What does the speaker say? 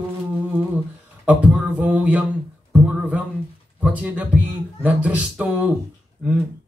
Apurvoyam purvam kvachidapi nadrishto.